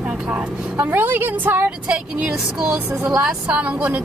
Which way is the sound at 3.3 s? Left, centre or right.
Right.